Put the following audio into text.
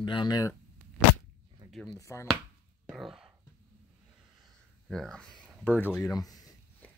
Down there. I give them the final. Ugh. Yeah, birds will eat them.